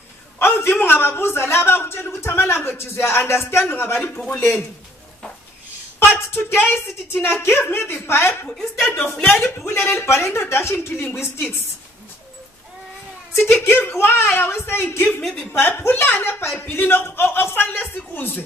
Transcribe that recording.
Omvimu ungababuza laba, ukutshela ukuthi ama-languages uya-understand ungabala ibhuku leli. But today sithi thina, "Give me the Bible," instead of leli bhuku leli elibhale Introduction to Linguistics. Sithi give, why are we saying, "Give me the Bible"? Kulani eBhayibhilini okufanele sikuzwe?